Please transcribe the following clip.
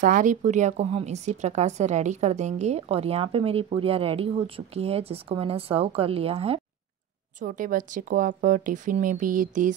सारी पूरियाँ को हम इसी प्रकार से रेडी कर देंगे। और यहाँ पे मेरी पूरियाँ रेडी हो चुकी है, जिसको मैंने सर्व कर लिया है। छोटे बच्चे को आप टिफ़िन में भी ये दे।